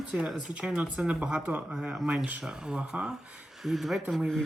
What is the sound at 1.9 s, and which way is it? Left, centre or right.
Speech, centre.